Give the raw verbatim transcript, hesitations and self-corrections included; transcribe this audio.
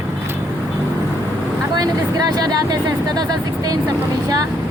Ako ay nadisgrasya dati since twenty sixteen sa probinsya.